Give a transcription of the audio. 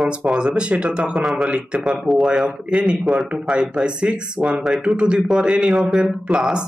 পাওয়া যাবে, সেটা তখন আমরা লিখতে পারবো y of n equal to 5 by 6 1 by 2 to the power n u of n plus।